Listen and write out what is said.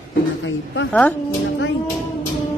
Nakay pa. Ha? Nakay.